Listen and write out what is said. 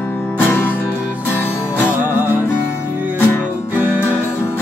This is what you get.